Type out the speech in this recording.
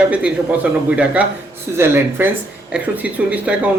395 টাকা। Switzerland friends 146 টাকা।